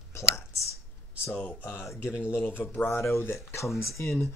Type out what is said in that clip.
Plaits. So giving a little vibrato that comes in.